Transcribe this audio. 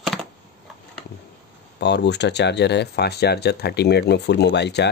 Power booster charger है, fast charger, 30 minute में full mobile charge.